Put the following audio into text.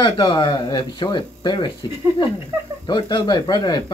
No, I'm so embarrassing. Don't tell my brother I